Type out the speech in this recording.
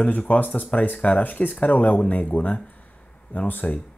De costas para esse cara. Acho que esse cara é o Léo Nego, né? Eu não sei.